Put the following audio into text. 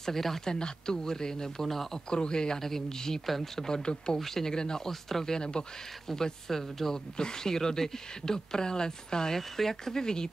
Se vydáte na túry nebo na okruhy, já nevím, džípem třeba do pouště někde na ostrově nebo vůbec do přírody, do pralesa. Jak vy vidíte?